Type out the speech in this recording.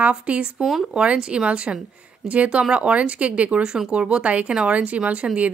Half teaspoon orange emulsion. যেহেতু আমরা orange cake decoration করব তাই এখানে অরেঞ্জ ইমালশন দিয়ে।